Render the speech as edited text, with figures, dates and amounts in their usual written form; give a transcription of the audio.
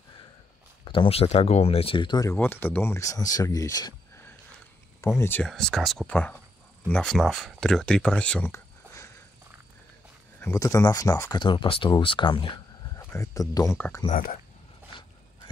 Потому что это огромная территория. Вот это дом Александра Сергеевича. Помните сказку про Наф-Наф? Три поросенка. Вот это Наф-Наф, который построил из камня. Это дом как надо.